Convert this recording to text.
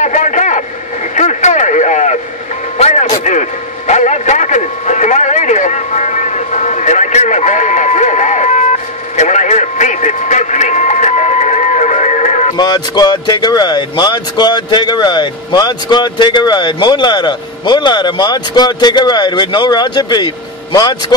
Up on top. True story. Pineapple juice. I love talking to my radio. And I turn my volume up real loud. And when I hear it beep, it bugs me. Mod Squad, take a ride. Mod Squad, take a ride. Mod Squad, take a ride. Moonlighter, Moonlighter, Mod Squad, take a ride with no Roger Beep. Mod Squad.